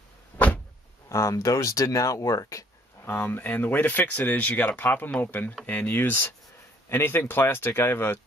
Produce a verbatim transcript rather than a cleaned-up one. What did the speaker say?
Um, those did not work. Um, and the way to fix it is you gotta pop them open and use anything plastic. I have a